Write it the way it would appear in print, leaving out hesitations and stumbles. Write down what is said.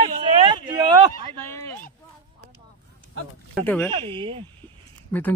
खेलते हुए मिथुन।